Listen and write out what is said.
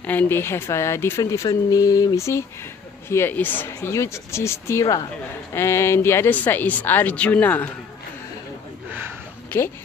And they have a different name. You see, here is Yudhishthira, and the other side is Arjuna. Okay.